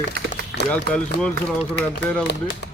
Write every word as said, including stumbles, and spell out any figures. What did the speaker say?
ఇవాళ తలుసుకోవాల్సిన అవసరం ఎంతైనా ఉంది.